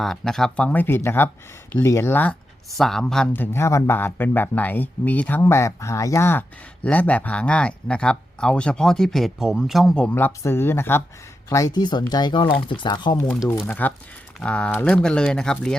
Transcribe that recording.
ทนะครับ ฟังไม่ผิดนะครับ เหรียญละ 3,000 ถึง 5,000 บาทเป็นแบบไหน มีทั้งแบบหายากและแบบหาง่ายนะครับ เอาเฉพาะที่เพจผมช่องผมรับซื้อนะครับ ใครที่สนใจก็ลองศึกษาข้อมูลดูนะครับ เริ่มกันเลยนะครับเหรียญ